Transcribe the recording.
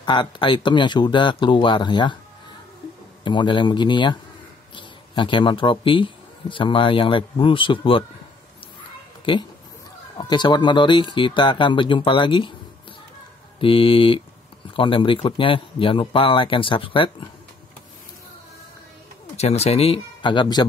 Item yang sudah keluar ya. Yang model yang begini ya. Yang Camel Trophy sama yang Light Blue Surfboard. Oke. Oke Sobat Madori, kita akan berjumpa lagi di konten berikutnya. Jangan lupa like and subscribe channel saya ini agar bisa.